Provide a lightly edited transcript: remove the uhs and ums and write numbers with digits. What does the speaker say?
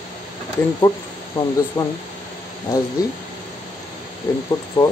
input from this one as the input for.